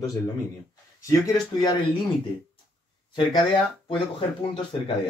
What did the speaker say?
Del dominio. Si yo quiero estudiar el límite cerca de A, puedo coger puntos cerca de